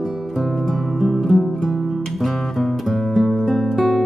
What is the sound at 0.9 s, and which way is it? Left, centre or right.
Music, centre.